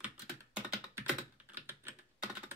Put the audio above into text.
(no speech)